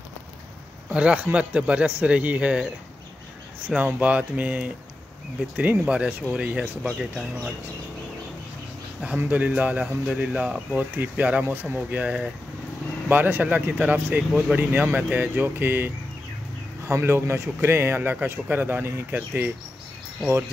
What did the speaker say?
रहमत बरस रही है। इस्लामाबाद में बेहतरीन बारिश हो रही है सुबह के टाइम आज। अल्हम्दुलिल्लाह अल्हम्दुलिल्लाह, बहुत ही प्यारा मौसम हो गया है। बारिश अल्लाह की तरफ से एक बहुत बड़ी नियामत है, जो कि हम लोग ना शुक्रे हैं, अल्लाह का शुक्र अदा नहीं करते। और।